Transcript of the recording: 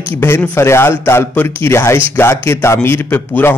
की बहन फरियाल तालपुर की रिहाइश गाह के तामीर पे पूरा।